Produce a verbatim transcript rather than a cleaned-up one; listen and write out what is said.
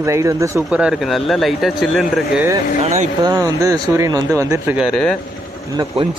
Ride வந்து சூப்பராக இருக்குது, நல்லா லைட்டாக சில்லுன்னு இருக்குது. ஆனால் இப்போ தான் வந்து சூரியன் வந்து வந்துட்டுருக்காரு. இன்னும் கொஞ்சம்.